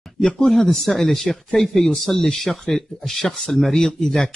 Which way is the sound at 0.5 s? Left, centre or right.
Centre.